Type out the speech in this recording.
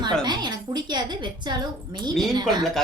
மாட்டேன், எனக்கு பிடிக்காது. வச்சாலும் மெயின் மீன் குழம்புல.